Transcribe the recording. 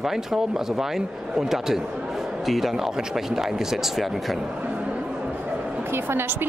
Weintrauben, also Wein und Datteln, die dann auch entsprechend eingesetzt werden können. Okay, von der Spiel.